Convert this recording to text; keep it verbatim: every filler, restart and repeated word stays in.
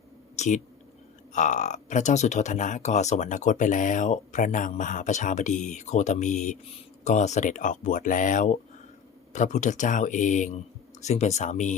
คิด พระเจ้าสุทโธทนะก็สวรรคตไปแล้ว พระนางมหาประชาบดีโคตมีก็เสด็จออกบวชแล้ว พระพุทธเจ้าเองซึ่งเป็นสามี